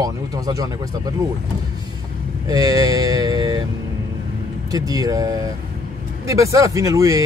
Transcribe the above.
Ultima stagione questa per lui. E che dire, di per sé alla fine lui